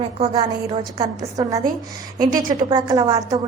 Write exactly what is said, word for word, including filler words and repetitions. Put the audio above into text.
ఎక్కువగానే ఈరోజు కనిపిస్తున్నది. ఇంటి చుట్టుప్రక్కల వారితో.